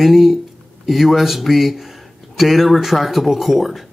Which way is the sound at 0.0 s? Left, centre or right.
Centre.